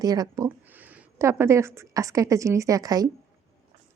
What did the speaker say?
দিয়ে রাখবো। তো আপনাদের আজকে একটা জিনিস দেখাই।